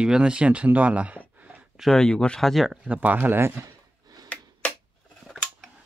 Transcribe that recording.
里边的线抻断了，这儿有个插件，给它拔下来。